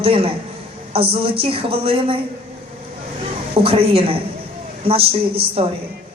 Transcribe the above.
Години, а золоті хвилини України, нашої історії.